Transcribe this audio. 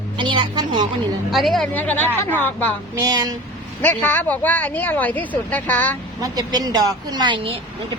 อันนี้ละขั้นหอกมันนี่ละ อันนี้เอิญยังกันนะขั้นหอกบ่ แมน แม่ค้าบอกว่าอันนี้อร่อยที่สุดนะคะ มันจะเป็นดอกขึ้นมาอย่างนี้ มันจะ